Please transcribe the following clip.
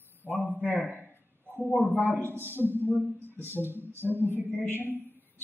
One of their core values, the simplification.